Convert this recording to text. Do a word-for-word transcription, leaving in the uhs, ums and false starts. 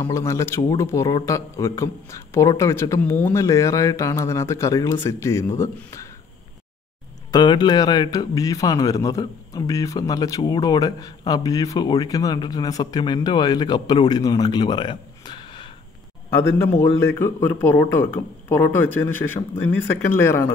നമ്മൾ നല്ല ചൂട് പൊറോട്ട വെക്കും. പൊറോട്ട വെച്ചിട്ട് മൂന്ന് ലെയറായിട്ടാണ് അതിനകത്ത് കറികൾ സെറ്റ് ചെയ്യുന്നത്. തേർഡ് ലെയറായിട്ട് ബീഫാണ് വരുന്നത്. ബീഫ് നല്ല ചൂടോടെ ആ ബീഫ് ഒഴിക്കുന്നത് കണ്ടിട്ട് തന്നെ സത്യം എൻ്റെ വായിൽ കപ്പലോടിയെന്ന് വേണമെങ്കിൽ പറയാം. അതിൻ്റെ മുകളിലേക്ക് ഒരു പൊറോട്ട വെക്കും. പൊറോട്ട വെച്ചതിന് ശേഷം ഇനി സെക്കൻഡ് ലെയറാണ്.